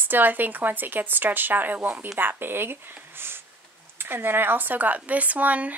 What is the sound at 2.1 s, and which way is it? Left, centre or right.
Speech, right.